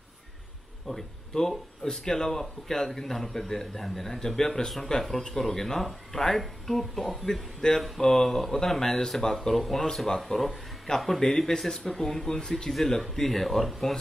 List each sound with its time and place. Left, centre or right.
0.9 s speech: centre
12.4 s speech: centre